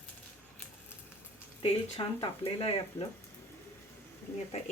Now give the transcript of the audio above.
तेल छान तापलेलं आहे आपलं. मी आता.